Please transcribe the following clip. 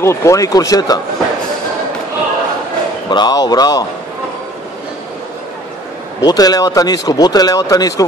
Отклони куршета. Браво, браво. Бутай левата ниско, бутай левата ниско.